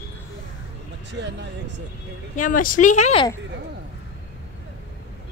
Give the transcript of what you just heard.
मच्छी है ना एक से। यहाँ मछली है।